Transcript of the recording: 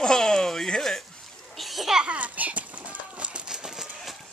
Whoa, you hit it. Yeah.